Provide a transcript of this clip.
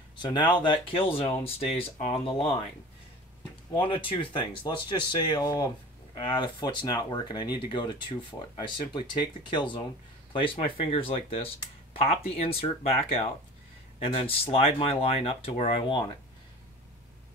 So now that Killzone stays on the line. One of two things. Let's just say, oh, the foot's not working. I need to go to 2 foot. I simply take the Killzone, place my fingers like this, pop the insert back out, and then slide my line up to where I want it.